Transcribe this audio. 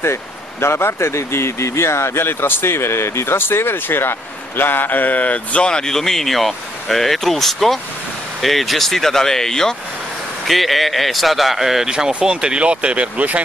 Dalla parte di Viale Trastevere, di Trastevere c'era la zona di dominio etrusco gestita da Veio, che è stata diciamo, fonte di lotte per 200